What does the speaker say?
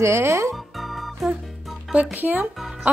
Heh, bakayım.